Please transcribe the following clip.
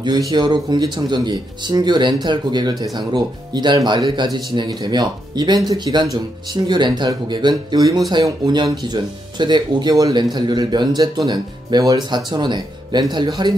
뉴히어로 공기청정기 신규 렌탈 고객을 대상으로 이달 말일까지 진행이 되며 이벤트 기간 중 신규 렌탈 고객은 의무 사용 5년 기준 최대 5개월 렌탈료를 면제 또는 매월 4,000원에 렌탈료 할인.